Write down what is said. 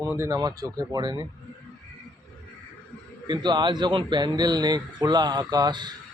কোনোদিন আমার চোখে পড়েনি। কিন্তু আজ যখন প্যান্ডেল নেই, খোলা আকাশ।